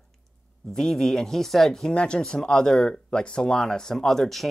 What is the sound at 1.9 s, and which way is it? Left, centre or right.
Speech, centre.